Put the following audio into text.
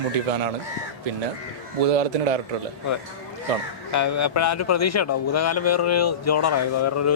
മമ്മൂട്ടി ഫാനാണ്. പിന്നെ ഭൂതകാലത്തിന്റെ ഡയറക്ടറല്ലേ, കാണും. അപ്പോഴാ ഒരു പ്രതീക്ഷ ഉണ്ടോ? ഭൂതകാലം വേറൊരു ജോണറായിരുന്നു, വേറൊരു.